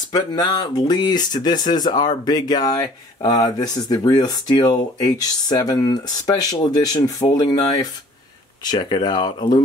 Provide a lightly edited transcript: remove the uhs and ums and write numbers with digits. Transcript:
But not least, this is our big guy. This is the Real Steel H7 Special Edition folding knife. Check it out.